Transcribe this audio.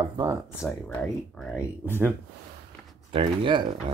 months. Say, right, right. There you go.